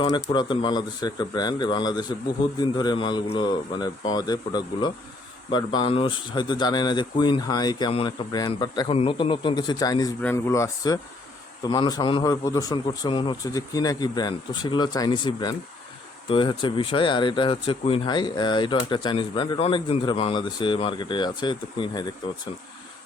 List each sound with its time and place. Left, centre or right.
0.0 s a man's voice: centre